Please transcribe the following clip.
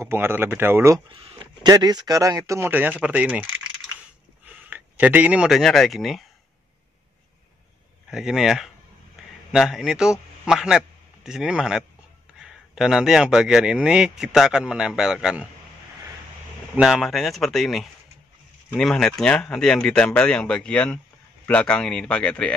Bongkar terlebih dahulu. Jadi sekarang itu modelnya seperti ini. Jadi ini modelnya kayak gini. Kayak gini ya. Nah, ini tuh magnet. Di sini magnet. Dan nanti yang bagian ini kita akan menempelkan. Nah, magnetnya seperti ini. Ini magnetnya, nanti yang ditempel yang bagian belakang ini pakai 3M.